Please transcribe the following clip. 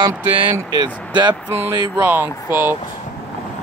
Something is definitely wrong, folks.